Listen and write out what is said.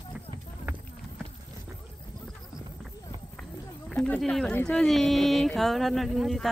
하늘이 완전히 가을 하늘입니다.